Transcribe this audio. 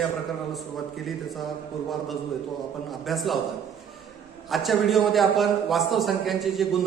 या प्रकरणाला सुरुवात केली, त्याचा पूर्वार्ध जो आहे तो आपण अभ्यासला होता. आजच्या व्हिडिओमध्ये आपण वास्तव संख्यांचे जे गुण